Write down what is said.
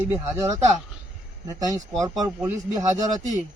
બી હાજર હતા ને ત્યાં સ્કોડ પર પોલીસ બી હાજર હતી.